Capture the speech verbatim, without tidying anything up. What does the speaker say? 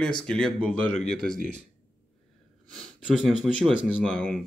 Скелет был даже где-то здесь. Что с ним случилось, не знаю. Он